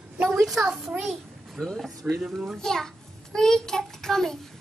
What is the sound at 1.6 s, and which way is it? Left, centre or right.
Speech, centre.